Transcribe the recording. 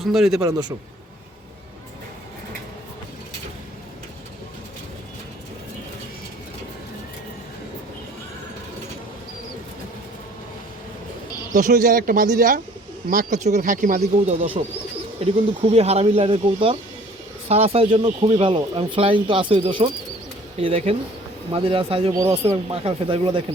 পছন্দ নিতে পারেন দর্শক। দর্শক, যার একটা মাদিরা মাকড়া চোখের খাকি মাদি কবুতর দর্শক, এটি কিন্তু খুবই হারামি লাইনের কবুতর, সারাসারির জন্য খুবই ভালো এবং ফ্লাইং তো আছেই দর্শক। এই যে দেখেন মাদিরা সাইজও বড় আছে এবং পাখার ফেদারগুলো দেখেন।